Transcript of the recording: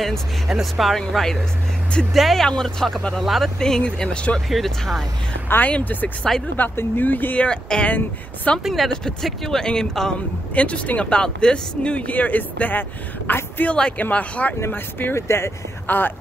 And aspiring writers. Today, I want to talk about a lot of things in a short period of time. I am just excited about the new year, and something that is particular and interesting about this new year is that I feel like in my heart and in my spirit that